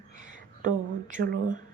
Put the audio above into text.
তো চলো।